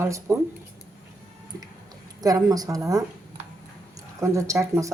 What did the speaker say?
1/4 spoon garam masala, கொஞ்சம் chat.